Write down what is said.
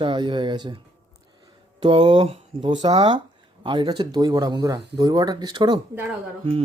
ইয়ে হয়ে গেছে। তো ধোসা আর এটা হচ্ছে দই বড়া। বন্ধুরা, দই বড়াটা টেস্ট করো। দাঁড়াও দাঁড়াও।